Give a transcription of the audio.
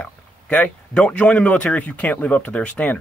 Okay? Don't join the military if you can't live up to their standards.